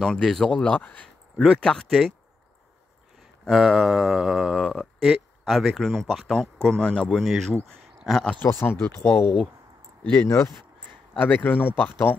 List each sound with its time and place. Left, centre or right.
0.0 s speech: centre
0.5 s speech: left
1.4 s speech: centre
3.4 s speech: centre
6.3 s speech: centre
7.2 s speech: centre
7.6 s a sound: centre
8.4 s speech: left
10.2 s speech: left
11.1 s speech: left